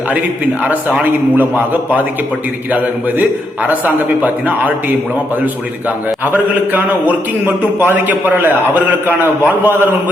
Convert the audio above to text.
அறிவிப்பின் அரசு ஆணையின் மூலமாக பாதிக்கப்பட்டிருக்கிறார்கள் என்பது அரசாங்கமே பாத்தீங்கன்னா RTI மூலமா பதில் சொல்லியிருக்காங்க. அவர்களுக்கான ஒர்க்கிங் மட்டும் பாதிக்கப்படல, அவர்களுக்கான வாழ்வாதாரம்.